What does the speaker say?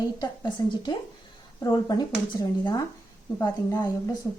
லைட்டாக பிசைஞ்சிட்டு ரோல் பண்ணி பொரிச்சிட வேண்டியதான். இப்போ பார்த்தீங்கன்னா எவ்வளோ சூப்பர்.